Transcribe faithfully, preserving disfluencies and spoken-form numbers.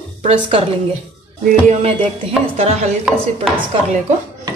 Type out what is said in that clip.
Press कर लेंगे। Video में देखते हैं इस तरह हल्के से प्रेस कर ले को।